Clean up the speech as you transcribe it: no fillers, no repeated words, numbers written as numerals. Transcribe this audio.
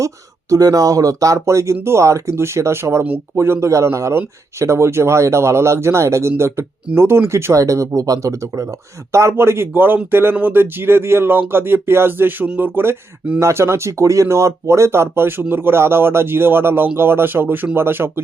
তুলে নেওয়া হলো। তারপরে কিন্তু আর কিন্তু সেটা সবার মুখ পর্যন্ত গেল না, কারণ সেটা বলছে ভাই এটা ভালো লাগছে না, এটা কিন্তু একটা নতুন কিছু আইটেমে রূপান্তরিত করে দাও। তারপরে কি গরম তেলের মধ্যে জিরে দিয়ে, লঙ্কা দিয়ে, পেঁয়াজ দিয়ে সুন্দর করে নাচানাচি করিয়ে নেওয়ার পরে তারপরে সুন্দর করে আদা বাটা, জিরে বাটা, লঙ্কা বাটা, সব রসুন বাটা সব কিছু।